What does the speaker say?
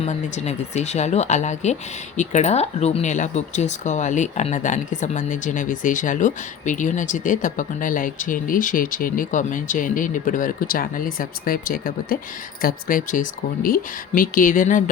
సంబంధించిన విశేషాలు, అలాగే ఇక్కడ రూమ్ని ఎలా బుక్ చేసుకోవాలి అన్న దానికి సంబంధించిన విశేషాలు. వీడియో నచ్చితే తప్పకుండా లైక్ చేయండి, షేర్ చేయండి, కామెంట్ చేయండి. అండ్ ఇప్పటి వరకు ఛానల్ని సబ్స్క్రైబ్ చేయకపోతే సబ్స్క్రైబ్ చేసుకోండి. మీకు ఏదైనా